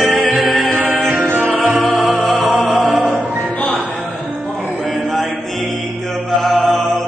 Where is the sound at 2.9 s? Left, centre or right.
Centre.